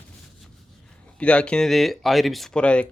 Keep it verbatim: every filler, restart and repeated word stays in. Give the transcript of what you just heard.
Bir dahakine de ayrı bir spor.